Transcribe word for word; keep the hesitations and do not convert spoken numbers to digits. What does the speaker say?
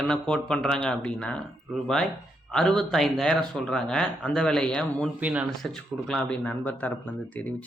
என்ன கோட் பண்ணுறாங்க அப்படின்னா ரூபாய் அறுபத்தைந்தாயிரம் சொல்கிறாங்க. அந்த விலையை முன்பின் அனுசரித்து கொடுக்கலாம் அப்படின்னு நண்பர் தரப்புலேருந்து தெரிவிச்சு.